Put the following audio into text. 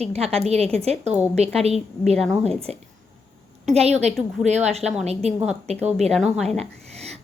ঢাকা দিয়ে রেখেছে, তো বেকারি বেরানো হয়েছে। যাই হোক, একটু ঘুরেও আসলাম, অনেক দিন ঘর থেকেও বেরানো হয় না।